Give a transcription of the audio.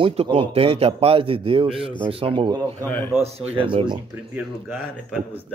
Muito contente, a paz de Deus. Nós somos. Colocamos o nosso Senhor Jesus em primeiro lugar, né, para nos dar.